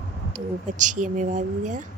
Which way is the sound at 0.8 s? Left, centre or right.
Right.